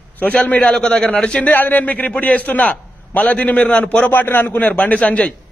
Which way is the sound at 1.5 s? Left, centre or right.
Left.